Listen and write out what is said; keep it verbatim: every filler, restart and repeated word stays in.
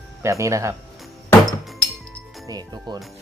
แบบนี้นะครับ นี่ทุกคน